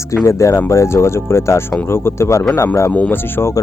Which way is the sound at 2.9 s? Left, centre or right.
Left.